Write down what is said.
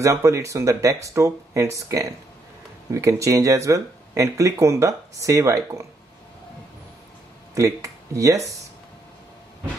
Example, it's on the desktop and scan. We can change as well and click on the save icon. Click yes.